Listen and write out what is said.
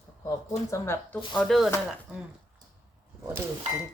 ขอบคุณสำหรับทุกออเดอร์นั่นแหละ ออเดอร์ถึง